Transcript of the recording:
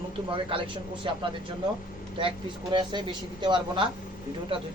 নতুনভাবে কালেকশন করছি আপনাদের জন্য। তো এক পিস করে আছে, বেশি দিতে পারবো না ভিডিওটা।